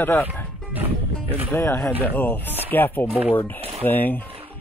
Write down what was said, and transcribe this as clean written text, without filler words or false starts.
Up. The other day I had that little scaffold board thing.